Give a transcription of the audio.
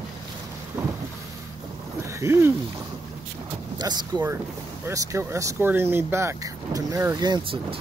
Whew. Escorting me back to Narragansett.